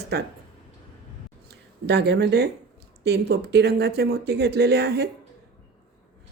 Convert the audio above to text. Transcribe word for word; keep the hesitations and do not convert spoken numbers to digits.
असतात. धाग्यामध्ये तीन पोपटी रंगाचे मोती घेतलेले आहेत.